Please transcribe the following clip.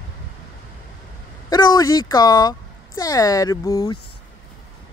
Rózsika, szerbusz!